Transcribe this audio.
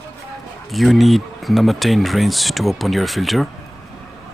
You need number 10 wrench to open your filter.